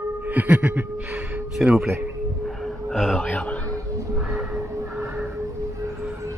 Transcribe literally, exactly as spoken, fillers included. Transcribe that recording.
S'il vous plaît. Euh, regarde.